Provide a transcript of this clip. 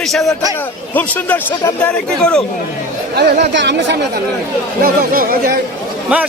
হাজার টাকা। খুব সুন্দর সুঠামদের একটি গরু।